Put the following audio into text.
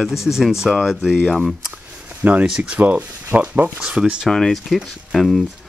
This is inside the 96 volt pot box for this Chinese kit, and